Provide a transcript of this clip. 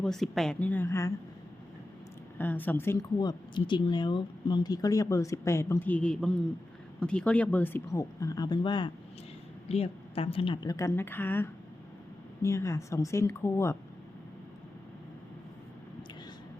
เบอร์18นี่นะคะ สองเส้นควบจริงๆแล้วบางทีก็เรียกเบอร์18บางทีก็เรียกเบอร์16เอาเป็นว่า เรียกตามถนัดแล้วกันนะคะ เนี่ยค่ะสองเส้นควบ